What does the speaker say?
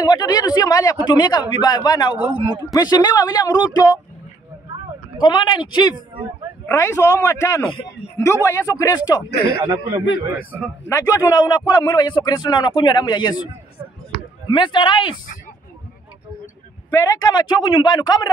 Watoto yetu sio mahali ya kutumika vibaya na huyu mtu. Mheshimiwa William Ruto, Commander in Chief, Rais wa awamu wa tano, ndugu wa Yesu Kristo. Najua unakula mwili wa Yesu Kristo na unakunywa damu ya Yesu. Mr. Rais, peleka Machogu nyumbani kama.